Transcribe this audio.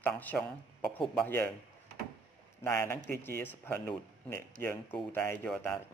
តង់ស្យុងប្រភពរបស់យើង ដែលហ្នឹងគឺជា super node នេះយើងគូតែយកតា។